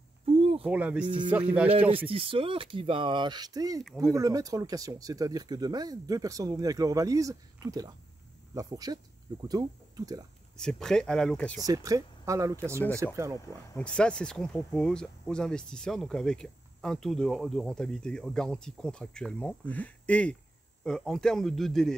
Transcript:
Pour l'investisseur qui va acheter ensuite. L'investisseur qui va acheter pour le mettre en location. C'est-à-dire que demain, deux personnes vont venir avec leur valise, tout est là. La fourchette, le couteau, tout est là. C'est prêt à la location. C'est prêt à la location, c'est prêt à l'emploi. Donc ça, c'est ce qu'on propose aux investisseurs, donc avec un taux de rentabilité garanti contractuellement. Et en termes de délai,